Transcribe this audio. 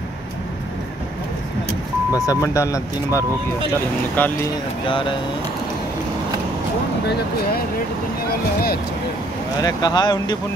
बस अब मत डालना, 3 बार हो गया। चल हम निकाल लिए, अब जा रहे हैं। कौन भेजा कोई है रेट देने वाला है? अच्छा। अरे कहाँ है हुंडी?